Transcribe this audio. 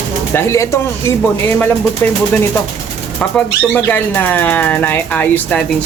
Dahil itong ibon, eh malambot pa yung buto nito. Kapag tumagal na naayos natin.